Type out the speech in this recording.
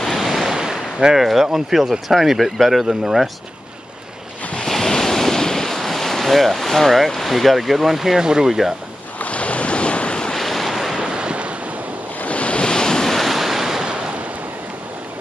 There, that one feels a tiny bit better than the rest. Yeah, all right. We got a good one here. What do we got?